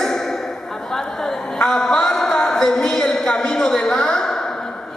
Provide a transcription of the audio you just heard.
Aparta de mí el camino de la.